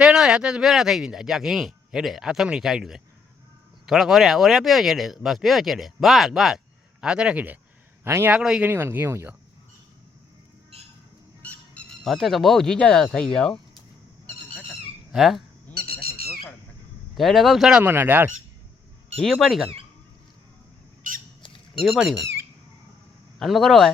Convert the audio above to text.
તેનો હાથે તો ભેળા થઈ વીંદા જ્યાં ઘી હેડે આથમણી સાઈડ મે થોડાક ઓરે ઓરે પીયો છે હેડે, બસ પીયો છે હેડે, બસ બસ હાથ રાખી દે. અહીંયા આકડો ઈ ઘણી વન ઘી જો. હતે તો બહુ જીજા થઈ ગયા હો. હે તો એટલે ગૌશાળા મને ડાળ એ પડી ગન, એ પડી ગન અનમાં કરો.